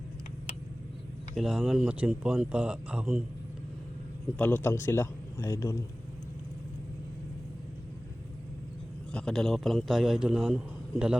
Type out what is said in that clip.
Kailangan matsimpuan pa ahon. Palutang sila, idol. Kakadalawa pa lang tayo, idol, na ano, dala.